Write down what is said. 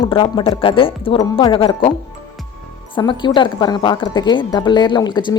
Drop மட்டும் இருக்காது. இதுவும் ரொம்ப அழகாக இருக்கும். செம்ம க்யூட்டாக இருக்குது பாருங்கள் பார்க்குறதுக்கே. டபுள் லேயரில் உங்களுக்கு ஜிமிக்கி.